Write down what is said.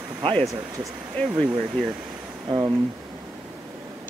Papayas are just everywhere here.